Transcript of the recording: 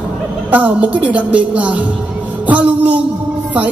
Một cái điều đặc biệt là Khoa luôn luôn phải.